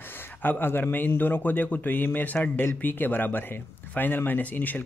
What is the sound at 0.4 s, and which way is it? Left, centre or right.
Speech, left.